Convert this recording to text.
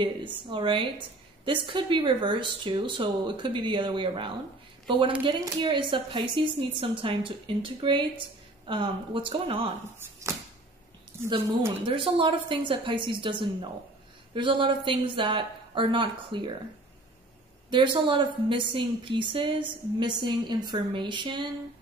Is, all right? This could be reversed too, so it could be the other way around. But what I'm getting here is that Pisces needs some time to integrate what's going on. The moon. There's a lot of things that Pisces doesn't know. There's a lot of things that are not clear. There's a lot of missing pieces, missing information.